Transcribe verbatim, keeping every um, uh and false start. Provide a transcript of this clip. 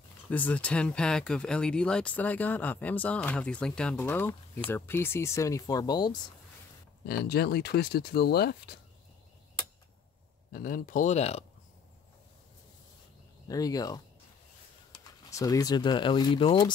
This is a ten pack of L E D lights that I got off Amazon. I'll have these linked down below. These are P C seventy-four bulbs. And gently twist it to the left, and then pull it out. There you go. So these are the L E D bulbs.